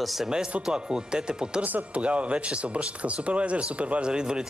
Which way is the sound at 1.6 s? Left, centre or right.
Right.